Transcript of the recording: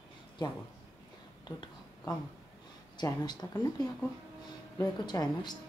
क्या हुआ टोटो, कहाँ हुआ? चाय नाश्ता करना भैया को, भैया को चाय नाश्ता।